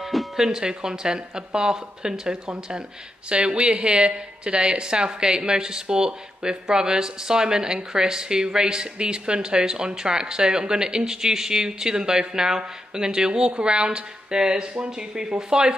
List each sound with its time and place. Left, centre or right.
0.0 s music: centre
0.5 s a woman's voice: centre